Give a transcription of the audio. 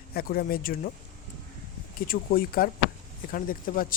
অ্যাকুরিয়ামের জন্য। কিছু কই কার্প এখানে দেখতে পাচ্ছি।